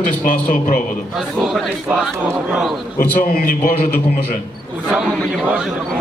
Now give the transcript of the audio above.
Пластового проводу. Та слухатись пластового проводу. У цьому мені Боже допоможи. У цьому мені Боже допоможи.